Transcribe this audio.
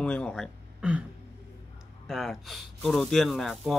Người hỏi là câu đầu tiên là.